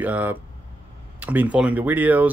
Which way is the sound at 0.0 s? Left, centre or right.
Centre.